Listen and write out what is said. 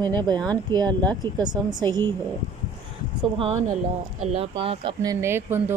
मैंने बयान किया, अल्लाह की कसम सही है। सुबहान अल्लाह। अल्लाह पाक अपने नेक बंदों।